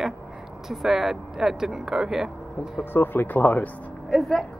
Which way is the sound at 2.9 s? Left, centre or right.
Left.